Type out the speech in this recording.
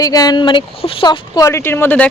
মানে খুব সফট কোয়ালিটির মধ্যে।